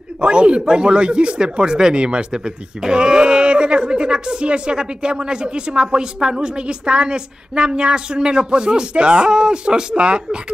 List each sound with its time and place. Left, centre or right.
0.2 s a woman's voice: right